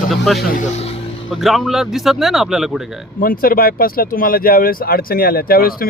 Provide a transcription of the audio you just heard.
तर प्रश्न विचारतो, पण ग्राउंडला दिसत नाही ना आपल्याला कुठे काय. मंचर बायपासला तुम्हाला ज्यावेळेस अडचणी आल्या त्यावेळेस तुम्ही